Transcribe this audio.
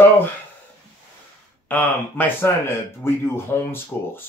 So, my son, we do homeschool.